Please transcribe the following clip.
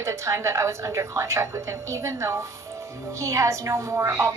The time that I was under contract with him, even though he has no more.